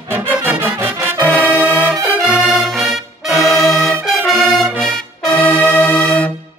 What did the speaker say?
(no speech)